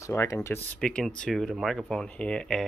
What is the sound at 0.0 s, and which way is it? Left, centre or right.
Speech, left.